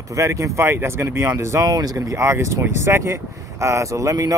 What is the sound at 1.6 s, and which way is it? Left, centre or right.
Speech, right.